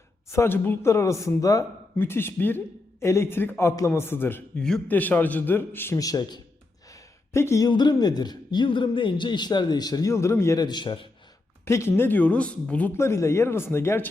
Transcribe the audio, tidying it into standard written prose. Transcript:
Sadece bulutlar arasında müthiş bir elektrik atlamasıdır. Yük deşarjıdır şimşek. Peki yıldırım nedir? Yıldırım deyince işler değişir. Yıldırım yere düşer. Peki ne diyoruz? Bulutlar ile yer arasında gerçek